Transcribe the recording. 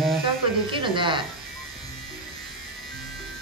ちゃんとできるね。